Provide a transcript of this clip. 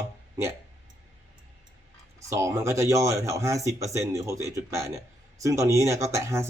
เนี่ย 2มันก็จะย่อแถว 50%หรือ 61.8 เนี่ย ซึ่งตอนนี้เนี่ยก็แตะ